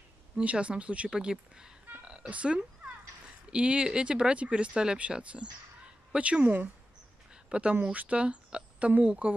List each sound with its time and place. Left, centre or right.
0.4 s speech: right
1.1 s speech: centre
2.2 s speech: right
7.9 s speech: right
8.2 s speech: right